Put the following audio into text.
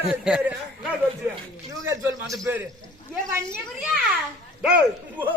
என்ன சொல்லிச்சு? இவங்க சொல்லுமா அந்த பேரு. ஏ வன்னியகுரியா. டேய்.